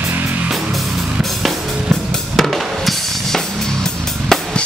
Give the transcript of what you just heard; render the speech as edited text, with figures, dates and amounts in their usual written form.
(no speech)